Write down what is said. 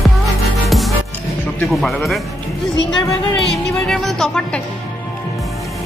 সত্যি খুব ভালো খেতে। জিঙ্গার বার্গার আর এমনি বার্গারের মধ্যে তফাৎটা কি?